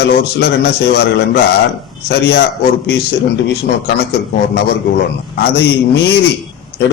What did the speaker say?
அதில் ஒரு சிலர் என்ன செய்வார்கள் என்றால், சரியா ஒரு பீஸ் ரெண்டு பீஸ்னு ஒரு கணக்கு இருக்கும் ஒரு நபருக்கு இவ்வளோன்னு, அதை மீறி.